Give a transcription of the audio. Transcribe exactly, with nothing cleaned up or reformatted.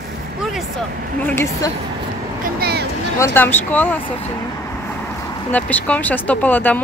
모르겠어. 모르겠어. 근데 오늘은 Вон там школа Софина. Она пешком сейчас топала домой.